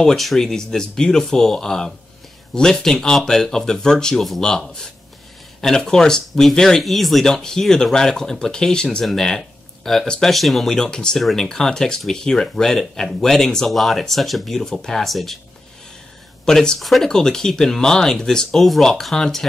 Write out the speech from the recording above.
Poetry, this beautiful lifting up of the virtue of love. And of course, we very easily don't hear the radical implications in that, especially when we don't consider it in context. We hear it read at weddings a lot. It's such a beautiful passage. But it's critical to keep in mind this overall context.